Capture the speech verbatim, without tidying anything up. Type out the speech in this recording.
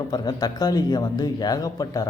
பாருங்கள், தக்காளியை வந்து ஏகப்பட்ட.